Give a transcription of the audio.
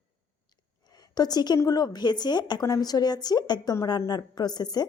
তো চিকেনগুলো ভেজে এখন আমি চলে যাচ্ছি একদম রান্নার প্রসেসে।